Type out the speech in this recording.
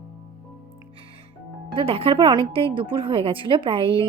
তো দেখার পর অনেকটাই দুপুর হয়ে গেছিলো, প্রায়।